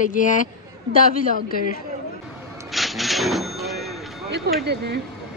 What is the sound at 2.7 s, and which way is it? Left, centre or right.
Cash register, centre.